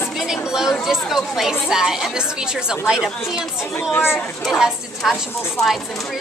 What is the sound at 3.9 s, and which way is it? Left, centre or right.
Speech, left.